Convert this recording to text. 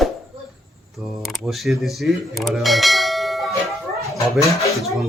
তো বসিয়ে দিছি, এবারে হবে কিছুক্ষণ।